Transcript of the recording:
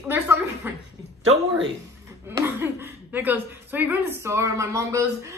There's something in my teeth. Don't worry. Nick goes, so you're going to the store? And my mom goes,